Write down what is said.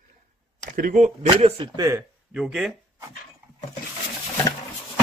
그리고 내렸을 때 요게.